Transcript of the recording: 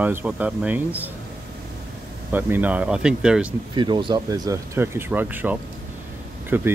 Knows what that means, let me know. I think there is a few doors up, there's a Turkish rug shop. Could be.